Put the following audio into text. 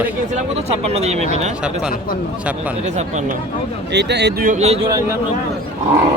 কিনছিলাম কত? 56 দিয়ে মেবি না? 56, 56। এটা 56। এইটা এই জোড়া নিলাম 90।